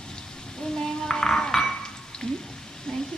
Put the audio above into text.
อุ้ยแมงอะไรอ่ะ แมง